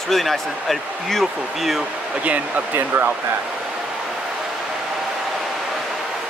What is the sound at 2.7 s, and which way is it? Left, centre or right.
Speech, right.